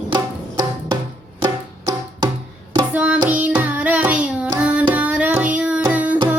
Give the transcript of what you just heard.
Swami Narayan Narayan.